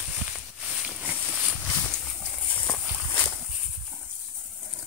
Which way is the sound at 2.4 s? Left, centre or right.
Left.